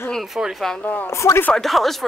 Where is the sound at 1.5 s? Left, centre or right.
Centre.